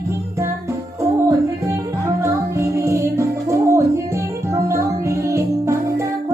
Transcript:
ทิ้งกันคู่ชีวิตของน้องนี้คู่ชีวิตของน้องนี้ฟังนะ